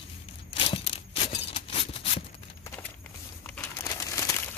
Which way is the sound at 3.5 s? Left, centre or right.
Centre.